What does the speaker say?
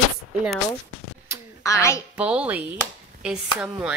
No. A bully is someone.